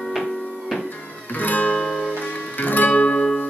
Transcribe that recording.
(no speech)